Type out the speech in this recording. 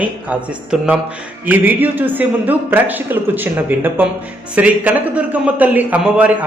ఆశిస్తున్నాం. ఈ వీడియో చూసే ముందు ప్రేక్షకులకు చిన్న విన్నపం. శ్రీ కనకదుర్గమ్మ తల్లి అమ్మవారి.